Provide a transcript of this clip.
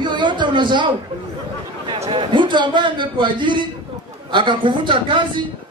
Hiyo yote unasahau. Mtu ambaye amekuajiri akakuvuta kazi.